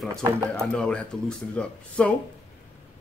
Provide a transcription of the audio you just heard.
And I told him that I know I would have to loosen it up. So